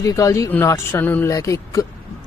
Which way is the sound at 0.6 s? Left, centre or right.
Left.